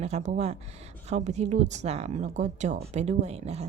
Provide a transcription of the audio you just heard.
นะคะ เพราะว่าเข้าไปที่รูด3แล้วก็เจาะไปด้วยนะคะ